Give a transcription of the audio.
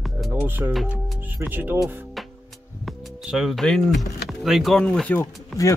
And also switch it off. So then they're gone with your vehicle.